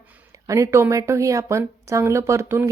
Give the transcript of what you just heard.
आणि टोमॅटोही आपण चांगलं परतून.